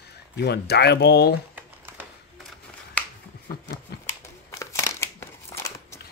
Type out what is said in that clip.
You want Diabol?